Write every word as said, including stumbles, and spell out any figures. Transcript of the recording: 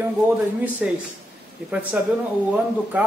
Um Gol dois mil e seis. E para te saber o ano do carro,